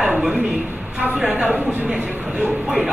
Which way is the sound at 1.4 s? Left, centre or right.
Right.